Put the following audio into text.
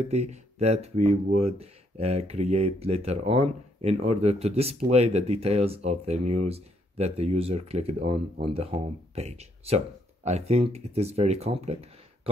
That we would create later on in order to display the details of the news that the user clicked on the home page. So I think it is very complex.